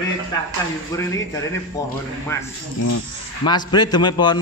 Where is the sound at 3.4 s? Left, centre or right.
Centre.